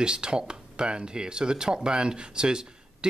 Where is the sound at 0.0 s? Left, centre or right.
Right.